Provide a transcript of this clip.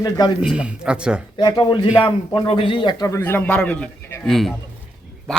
গাভি দিয়েছিলাম। আচ্ছা। একটা বলছিলাম 15 কেজি, একটা বলছিলাম 12 কেজি।